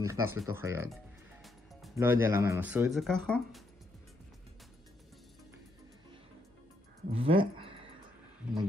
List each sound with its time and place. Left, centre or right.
0.0 s speech: centre
7.1 s speech: centre